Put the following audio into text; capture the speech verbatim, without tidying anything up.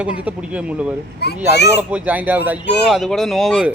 கொஞ்சத்தை பிடிக்கவே முடியல பாரு. ஐயோ, அது கூட போய் ஜாயிண்ட் ஆகுது. ஐயோ, அது கூட நோவு.